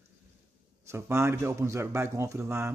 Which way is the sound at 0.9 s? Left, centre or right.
Right.